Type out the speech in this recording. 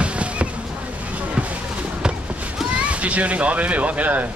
这箱你共我买买，我今日。